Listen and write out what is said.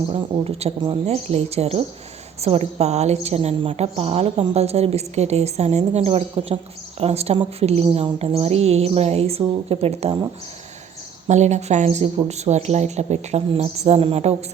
కూడా ఊడ్చకముందే లేచారు. సో వాడికి పాలు ఇచ్చాను అనమాట. పాలు కంపల్సరీ బిస్కెట్ వేస్తాను, ఎందుకంటే వాడికి కొంచెం స్టమక్ ఫిల్లింగ్గా ఉంటుంది. మరి ఏం రైస్ ఊరికే పెడతామో, మళ్ళీ నాకు ఫ్యాన్సీ ఫుడ్స్ అట్లా ఇట్లా పెట్టడం నచ్చదు అనమాట. ఒకసారి.